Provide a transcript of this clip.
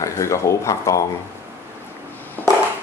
係佢個好拍檔。